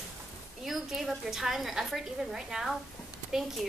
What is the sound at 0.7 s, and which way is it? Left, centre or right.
A woman's voice, centre.